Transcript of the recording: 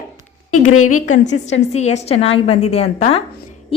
ಈ gravy consistency ಎಷ್ಟು ಚೆನ್ನಾಗಿ ಬಂದಿದೆ ಅಂತ.